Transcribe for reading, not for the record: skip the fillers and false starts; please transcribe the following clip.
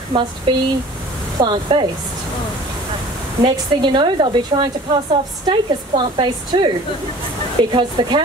must be plant-based. Next thing you know, they'll be trying to pass off steak as plant-based too, because the cow